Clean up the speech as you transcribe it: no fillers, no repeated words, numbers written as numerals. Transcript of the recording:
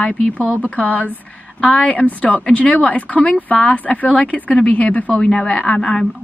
people, because I am stuck. And you know what? It's coming fast. I feel like it's going to be here before we know it, and I'm